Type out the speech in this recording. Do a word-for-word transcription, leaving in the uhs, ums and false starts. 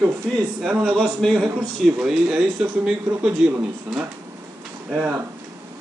Eu fiz era um negócio meio recursivo, aí, é isso, eu fui meio crocodilo nisso, né? É.